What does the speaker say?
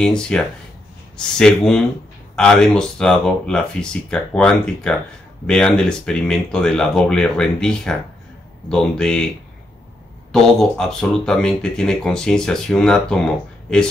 Según ha demostrado la física cuántica. Vean el experimento de la doble rendija, donde todo absolutamente tiene conciencia. Si un átomo es